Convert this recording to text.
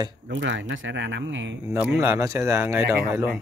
Đúng rồi, nó sẽ ra nấm ngay. Nấm là nó sẽ ra ngay đầu này luôn.